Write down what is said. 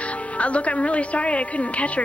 Look, I'm really sorry I couldn't catch her.